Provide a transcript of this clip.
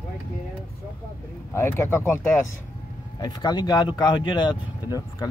Aí o que é que acontece? Aí fica ligado o carro direto, entendeu? Fica